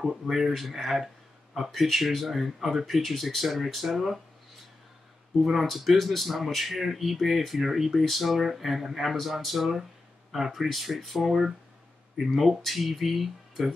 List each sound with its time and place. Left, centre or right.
0.1 s speech: centre
5.4 s speech: centre